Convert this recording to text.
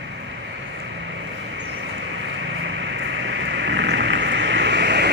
(no speech)